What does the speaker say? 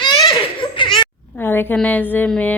আর এখানে যে মেয়ে।